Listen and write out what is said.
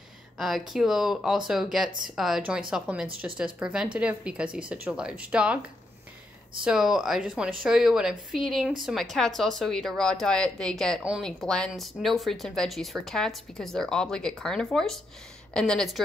Kilo also gets joint supplements just as preventative because he's such a large dog. So I just want to show you what I'm feeding. So my cats also eat a raw diet. They get only blends, no fruits and veggies for cats because they're obligate carnivores. And then it's